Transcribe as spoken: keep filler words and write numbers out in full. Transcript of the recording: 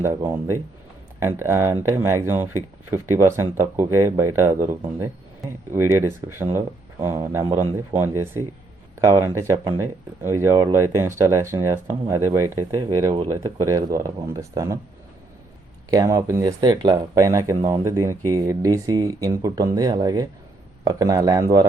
దాకా ఉంది. అంటే అంటే maximum fifty percent తక్కువకే బయట దొరుకుతుంది. వీడియో డిస్క్రిప్షన్లో నెంబర్ ఉంది, ఫోన్ చేసి కావాలంటే చెప్పండి. విజయవాడలో అయితే ఇన్స్టాలేషన్ చేస్తాం, అదే బయట అయితే వేరే ఊర్లో అయితే కొరియర్ ద్వారా పంపిస్తాను. క్యామ్ ఓపెన్ చేస్తే ఇట్లా పైన కింద ఉంది. దీనికి డీసీ ఇన్పుట్ ఉంది, అలాగే పక్కన ల్యాన్ ద్వారా.